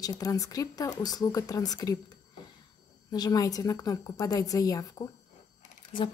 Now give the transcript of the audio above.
Транскрипта, услуга «Транскрипт». Нажимаете на кнопку «Подать заявку».